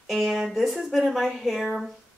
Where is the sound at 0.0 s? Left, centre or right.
Centre.